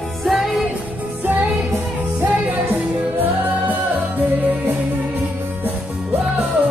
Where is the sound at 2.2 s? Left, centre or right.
Right.